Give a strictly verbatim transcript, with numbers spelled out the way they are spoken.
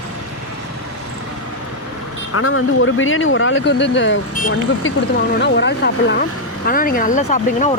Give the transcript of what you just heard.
ஆனால் வந்து ஒரு பிரியாணி ஒரு ஆளுக்கு வந்து இந்த ஒன் ஃபிஃப்டி கொடுத்து வாங்கணும்னா ஒரு ஆள் சாப்பிட்லாம். ஆனால் நீங்கள் நல்லா சாப்பிட்டீங்கன்னா ஒரு.